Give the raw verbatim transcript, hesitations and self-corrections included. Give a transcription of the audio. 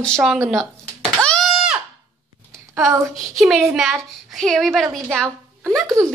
Strong enough. Ah! Oh, he made us mad. Okay, we better leave now. I'm not gonna leave.